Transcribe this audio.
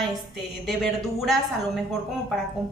de verduras, a lo mejor como para